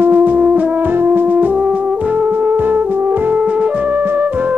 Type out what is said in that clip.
(no speech)